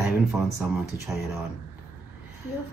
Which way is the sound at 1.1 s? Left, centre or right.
Centre.